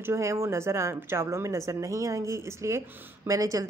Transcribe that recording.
जो है वो चावलों में नज़र नहीं आएंगी, इसलिए मैंने जल्दी।